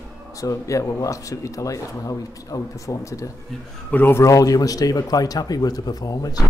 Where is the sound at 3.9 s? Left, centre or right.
Left.